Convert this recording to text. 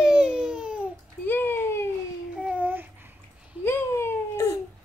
Yay! Yay!